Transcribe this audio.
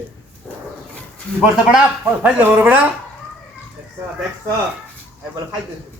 কি বলতে বেড়া ফাইলে হরে বেড়া। দেখছো দেখছো, আমি বলে ফাইতে।